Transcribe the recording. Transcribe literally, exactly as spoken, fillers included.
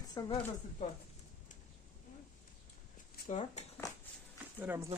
На результат. Так. Беремо.